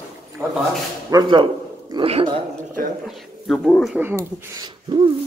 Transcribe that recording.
Bye bye. Bye.